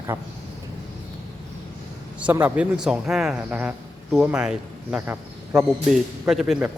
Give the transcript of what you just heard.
ครับ สำหรับเวฟ125นะฮะตัวใหม่นะครับ ระบบเบรกก็จะเป็นแบบ